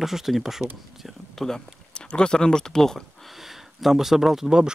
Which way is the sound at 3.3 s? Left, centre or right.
Centre.